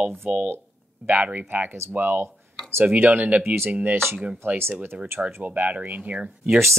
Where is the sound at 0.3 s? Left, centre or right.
Right.